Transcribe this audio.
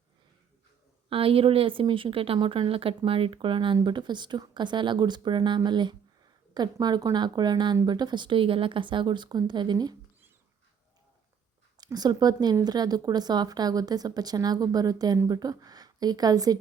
ಈರುಳ್ಳಿ, ಹಸಿಮೆಣ್ಸಿನ್ಕಾಯಿ, tomato ಹಣ್ಣೆಲ್ಲ cut ಮಾಡಿ ಇಟ್ಕೊಳ್ಳೋಣ ಅಂದ್ಬಿಟ್ಟು ಫಸ್ಟು ಕಸ ಎಲ್ಲ ಗುಡಿಸ್ಬಿಡೋಣ, ಆಮೇಲೆ ಕಟ್ ಮಾಡ್ಕೊಂಡು ಹಾಕ್ಕೊಳ್ಳೋಣ ಅಂದ್ಬಿಟ್ಟು ಫಸ್ಟು ಈಗೆಲ್ಲ ಕಸ ಗುಡಿಸ್ಕೊತಾ ಇದ್ದೀನಿ. ಸ್ವಲ್ಪ ಹೊತ್ತು ನೆನೆದ್ರೆ ಅದು ಕೂಡ ಸಾಫ್ಟ್ ಆಗುತ್ತೆ, ಸ್ವಲ್ಪ ಚೆನ್ನಾಗೂ ಬರುತ್ತೆ ಅಂದ್ಬಿಟ್ಟು ಹಾಗೆ ಕಲಸಿ.